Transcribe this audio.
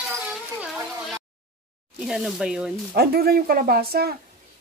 Ano ba yun? Ando na yung kalabasa.